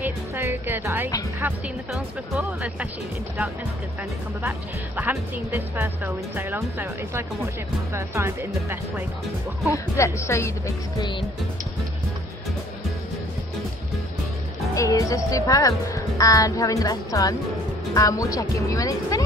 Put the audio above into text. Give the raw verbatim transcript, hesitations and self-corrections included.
It's so good. I have seen the films before, especially Into Darkness because Benedict Cumberbatch, but I haven't seen this first film in so long, so it's like I'm watching it for the first time, but in the best way possible. Let's show you the big screen. It is just superb and having the best time. Um, we'll check in with you when it's finished.